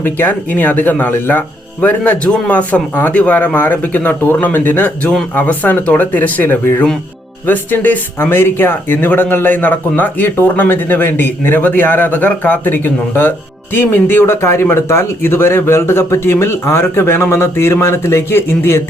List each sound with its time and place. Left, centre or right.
0.0 s speech: left